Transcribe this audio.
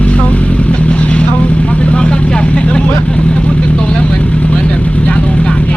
เอา มันเป็นความตั้งใจถ้าพูดตรงๆแล้วเหมือนแบบยานอวกาศ